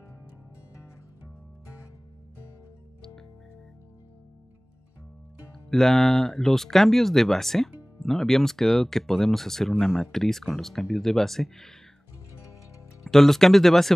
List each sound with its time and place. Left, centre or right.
5.7 s speech: centre
13.0 s speech: centre